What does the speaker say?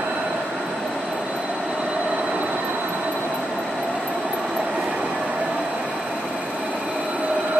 (no speech)